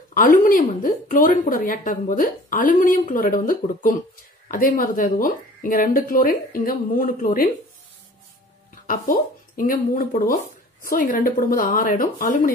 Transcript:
Aluminium வந்து chlorine கூட react ஆகும்போது அலுமினியம் குளோரைடு வந்து கொடுக்கும். அதே மாதிரி தான் இதுவும் இங்க 2 குளோரின், இங்க 3 குளோரின். அப்போ இங்க 3 போடுவோம். ஸோ இங்க 2 போடும்போது 6 ஆயிடும். அலுமினியம்.